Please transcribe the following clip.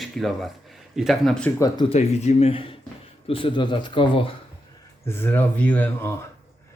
kW. I tak na przykład tutaj widzimy, tu sobie dodatkowo zrobiłem, o.